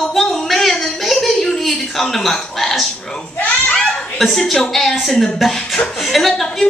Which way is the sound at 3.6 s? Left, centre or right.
Left.